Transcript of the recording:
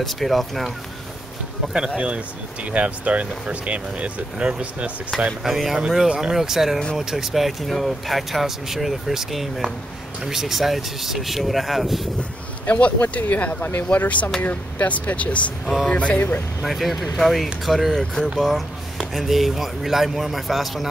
It's paid off now. What kind of feelings do you have starting the first game? I mean, is it nervousness, excitement? I mean, I'm real excited. I don't know what to expect. You know, packed house, I'm sure, the first game, and I'm just excited to show what I have. And what do you have? I mean, what are some of your best pitches? Your favorite? My favorite pitch probably cutter or curveball, and they rely more on my fastball now.